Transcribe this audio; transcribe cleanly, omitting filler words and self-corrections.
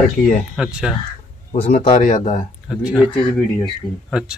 की है। अच्छा। उसमें तार ज्यादा है। अच्छा। ये चीज बीड़ी है उसकी। अच्छा।